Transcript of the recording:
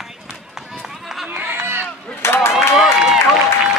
Good call. Good call.